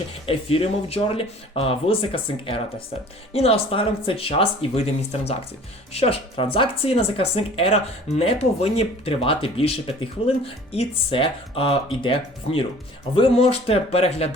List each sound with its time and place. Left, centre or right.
0.3 s speech: left
5.9 s speech: left